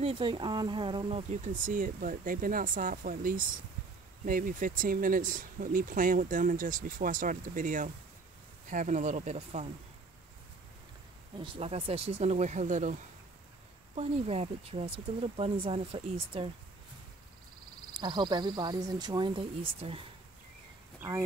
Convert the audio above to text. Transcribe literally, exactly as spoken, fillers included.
Anything on her, I don't know if you can see it, but they've been outside for at least maybe fifteen minutes with me playing with them, and just before I started the video, having a little bit of fun. And like I said, she's gonna wear her little bunny rabbit dress with the little bunnies on it for Easter. I hope everybody's enjoying the Easter. I